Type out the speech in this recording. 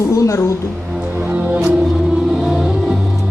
Народу.